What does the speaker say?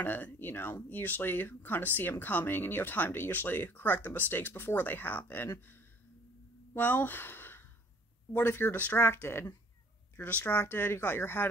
Of, usually kind of see them coming, and you have time to usually correct the mistakes before they happen. Well, what if you're distracted? If you're distracted, you've got your head